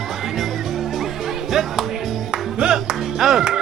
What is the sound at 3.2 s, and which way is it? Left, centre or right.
Music, centre.